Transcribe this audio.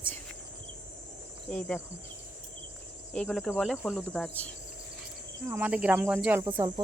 এই দেখো, এইগুলোকে বলে হলুদ গাছ। আমাদের গ্রামগঞ্জে অল্প স্বল্প।